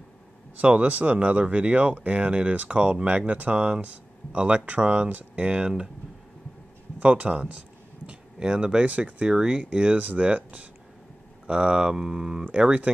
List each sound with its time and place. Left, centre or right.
0.6 s speech: right
7.0 s speech: right
9.3 s speech: centre
12.4 s speech: right